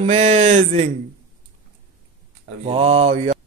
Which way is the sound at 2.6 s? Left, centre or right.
Right.